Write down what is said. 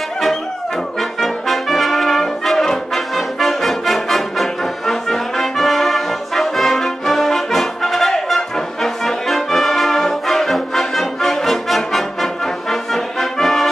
(no speech)